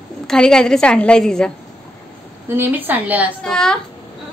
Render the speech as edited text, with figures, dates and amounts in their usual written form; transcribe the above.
खाली काहीतरी सांडलाय तिचा. तू नेहमीच सांडलेला असतो.